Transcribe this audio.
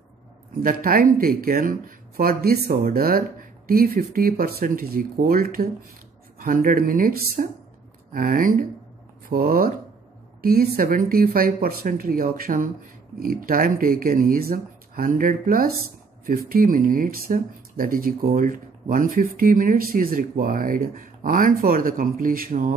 The time taken for this order T50% is equal to 100 minutes, and for T75% reaction time taken is 100 plus 50 minutes, that is equal to 150 minutes is required, and for the completion of